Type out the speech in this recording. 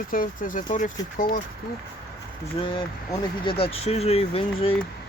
Te zatory w tych kołach tu, że ônych idzie dać szerzej, wynżyj.